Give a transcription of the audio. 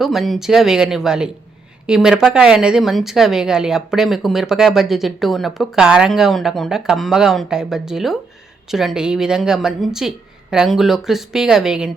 మంచిగా వేగనివ్వాలి. ఈ మిరపకాయ అనేది మంచిగా వేగాలి. అప్పుడే మీకు మిరపకాయ బజ్జీ తింటూ ఉన్నప్పుడు కారంగా ఉండకుండా కమ్మగా ఉంటాయి బజ్జీలు. చూడండి, ఈ విధంగా మంచి రంగులో క్రిస్పీగా వేగిన.